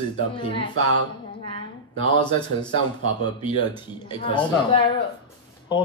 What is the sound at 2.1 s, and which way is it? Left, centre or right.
Speech, centre.